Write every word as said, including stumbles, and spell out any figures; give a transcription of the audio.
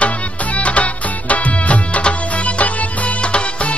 (no speech)